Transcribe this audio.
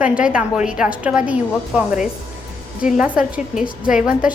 संजय तांबोळी, राष्ट्रवादी युवक काँग्रेस जिल्हा सरचिटणीस जयवंत.